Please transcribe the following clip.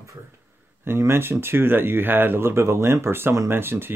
And you mentioned too that you had a little bit of a limp, or someone mentioned to